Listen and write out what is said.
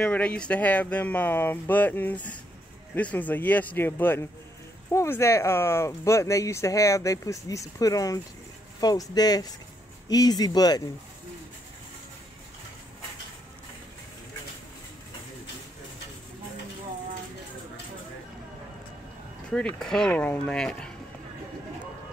Remember they used to have them buttons. This was a Yes Dear button. What was that button they used to have? They used to put on folks' desk. Easy button. Pretty color on that.